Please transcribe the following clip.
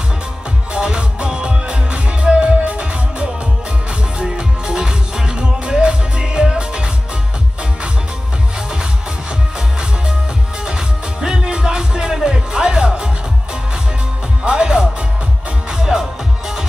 Alle wollen die Welt von oben sehen und ich will nur mit dir. Vielen lieben Dank, Zehdenick. Alter! Alter! Alter!